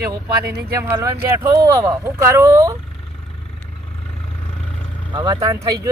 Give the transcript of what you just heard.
ઉપાડીની જેમ હલવાઈને બેઠો હું. હવે શું કરું? હવે તાન થઈ ગયું.